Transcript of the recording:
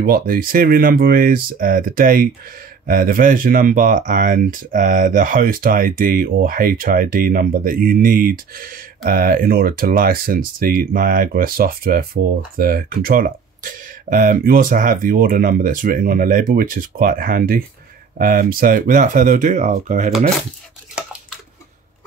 What the serial number is, the date, the version number, and the host ID or HID number that you need in order to license the Niagara software for the controller. You also have the order number that's written on a label, which is quite handy. So without further ado, I'll go ahead and open.